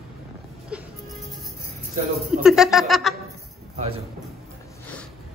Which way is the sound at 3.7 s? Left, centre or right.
Centre.